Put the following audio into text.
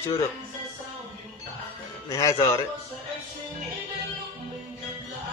Chưa được 12 giờ đấy.